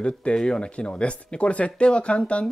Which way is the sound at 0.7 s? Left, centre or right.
Left.